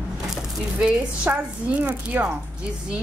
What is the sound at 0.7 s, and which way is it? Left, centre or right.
Speech, centre.